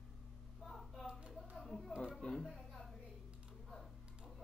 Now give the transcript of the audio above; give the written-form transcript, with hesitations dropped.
Okay.